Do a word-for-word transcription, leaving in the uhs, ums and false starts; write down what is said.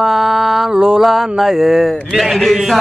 Waan lulanaye.